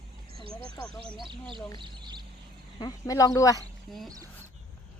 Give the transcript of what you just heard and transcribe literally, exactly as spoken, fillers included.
ผมไม่ได้ตกก็วันเนี้ยไม่ลง ฮะไม่ลองดูอ่ะ อืม